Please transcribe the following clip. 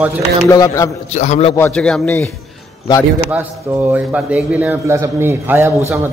पहुंच चुके हैं हम लोग, अब हम लोग पहुंच चुके हैं अपनी गाड़ियों के पास, तो एक बार देख भी लें, प्लस अपनी हायाबुसा।